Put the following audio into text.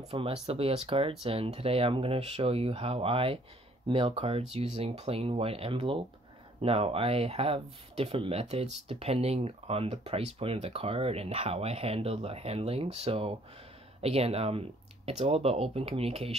From SWS Cards, and today I'm going to show you how I mail cards using plain white envelope. Now, I have different methods depending on the price point of the card and how I handle the handling. So again, it's all about open communication.